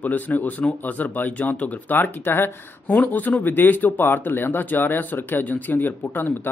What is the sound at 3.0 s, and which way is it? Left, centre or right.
Speech, left.